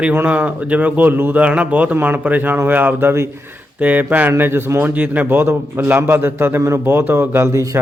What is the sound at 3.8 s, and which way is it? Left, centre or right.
A man's voice, right.